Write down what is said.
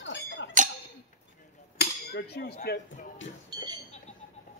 Good shoes, kid.